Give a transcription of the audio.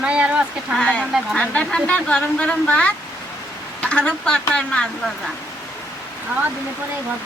আরো আজকে ঠান্ডা ঠান্ডা ভালো। ঠান্ডা ঠান্ডা গরম গরম ভাত, আরো পাতায় মাছ ভাজা। খাওয়া দিলে পরে ঘর।